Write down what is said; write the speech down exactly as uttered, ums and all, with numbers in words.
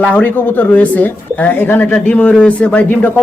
লাহোরি কবুতর রয়েছে, আহ, এখানে একটা ডিম রয়েছে। ভাই, ডিমটা।